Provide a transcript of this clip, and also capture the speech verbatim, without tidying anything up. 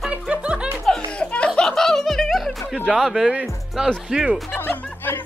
Good job, baby. That was cute.